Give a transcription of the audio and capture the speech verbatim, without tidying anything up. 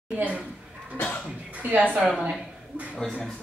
He didn't. He got to start on Monday. Oh, he's gonna.